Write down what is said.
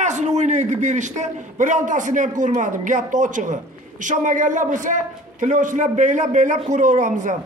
Hammasini o'ynaydi berishdi. Birontasini ham ko'rmadim, gapni ochig'i. Ishonmaganlar bo'lsa, tilovchilar beylab-beylab ko'raveramiz ham.